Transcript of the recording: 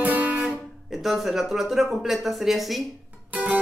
Entonces la tablatura completa sería así.